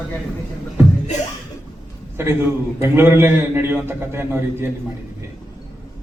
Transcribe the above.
Sir, ಇದು ಬೆಂಗಳೂರಲ್ಲೇ ನಡೆಯುವಂಥ ಕಥೆ ಅನ್ನೋ ರೀತಿಯಲ್ಲಿ ಮಾಡಿದ್ದೀವಿ.